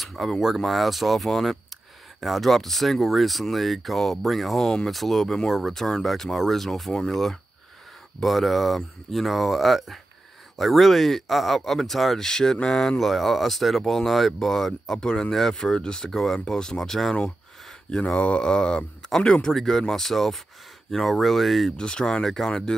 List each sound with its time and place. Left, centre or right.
0.0 s a sound: centre
0.6 s speech: centre
15.0 s speech: centre
17.9 s speech: centre
21.7 s speech: centre